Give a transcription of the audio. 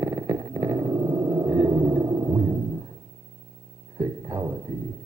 Jade wins. Fatality.